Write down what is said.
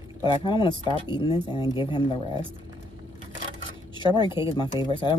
But I kind of want to stop eating this and then give him the rest. Strawberry cake is my favorite, so I don't.